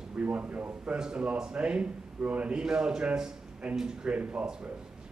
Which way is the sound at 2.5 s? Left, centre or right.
Centre.